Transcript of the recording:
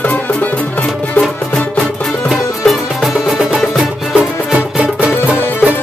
(no speech)